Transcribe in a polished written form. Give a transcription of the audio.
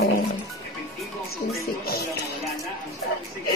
Susi.